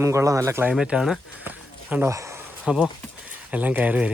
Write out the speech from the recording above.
കൊള്ളാം, നല്ല ക്ലൈമറ്റാണ് കണ്ടോ. അപ്പോൾ എല്ലാം കയറി വരും.